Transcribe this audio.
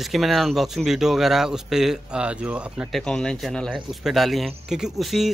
जिसकी मैंने unboxing video वगैरह उस पर जो अपना take online channel है उस पर डाली है, क्योंकि उसी